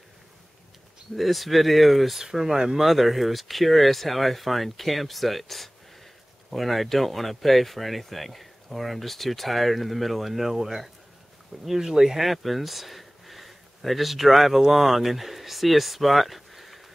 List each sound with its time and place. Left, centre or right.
1.1 s speech: centre
12.2 s speech: centre